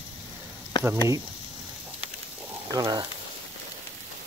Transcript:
The meat. Gonna